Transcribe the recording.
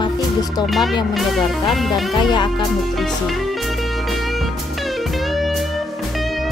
Jus tomat yang menyegarkan dan kaya akan nutrisi.